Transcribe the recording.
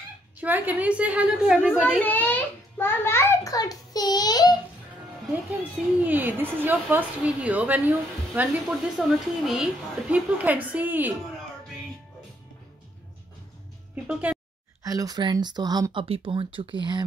Shivay, can you say hello to everybody? Mama, I could see. They can see. This is your first video. When we put this on a TV, the people can see. People can. Hello friends, तो हम अभी पहुंच चुके हैं।